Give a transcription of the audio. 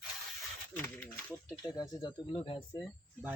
প্রত্যেকটা গাছে যতগুলো গাছে।